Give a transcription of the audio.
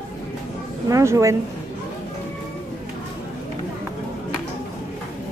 Mañ Joen.